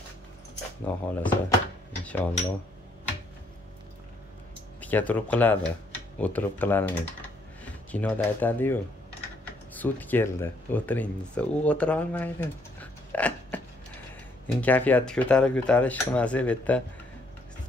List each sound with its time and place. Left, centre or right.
0.8 s speech: centre
4.7 s speech: centre
14.6 s speech: centre